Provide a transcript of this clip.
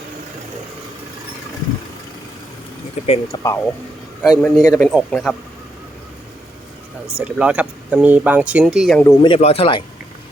นี่จะเป็นกระเป๋า เอ้ยนี่ก็จะเป็นอกนะครับ เสร็จเรียบร้อยครับจะมีบางชิ้นที่ยังดูไม่เรียบร้อยเท่าไหร่